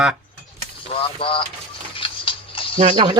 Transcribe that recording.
บ่ บ่ เนี่ย ยัง